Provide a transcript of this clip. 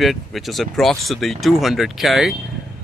Which is approximately 200K.